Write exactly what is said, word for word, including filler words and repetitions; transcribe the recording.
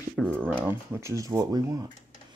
Computer around, which is what we want.